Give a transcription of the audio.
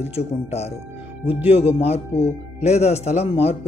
గెలుచుకుంటారు. ఉద్యోగ మార్పు లేదా స్థలం మార్పు.